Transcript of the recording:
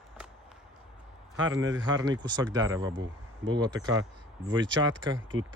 Гарний, гарний кусок дерева був. Була така двойчатка, тут.